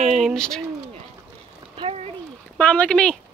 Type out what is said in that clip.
Changed. Party. Mom, look at me.